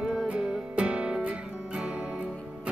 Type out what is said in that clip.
Could have been me.